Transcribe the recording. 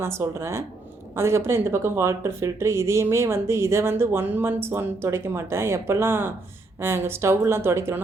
நான் சொல்கிறேன். அதுக்கப்புறம் இந்த பக்கம் வாட்டர் ஃபில்ட்ரு, இதையுமே வந்து இதை வந்து 1 months 1 துடைக்க மாட்டேன். எப்போல்லாம் ஸ்டவ்லாம் துடைக்கிறோன்னா.